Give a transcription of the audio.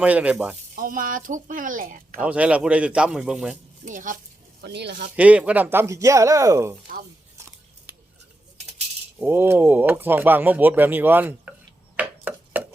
มาเฮ็ดจังได๋บาด เอามาทุบให้มันแหลก เอาใส่ละผู้ใดจะตำให้เบิ่งไหม นี่ครับ คนนี้เหรอครับ เทพก็ดำตำขี้เกียจแล้ว ต โอ้เอาทองบางมาบดแบบนี้ก่อน